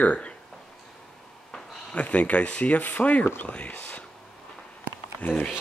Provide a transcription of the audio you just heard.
Here, I think I see a fireplace. And there's